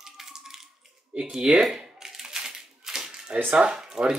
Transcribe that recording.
एक ये ऐसा, और।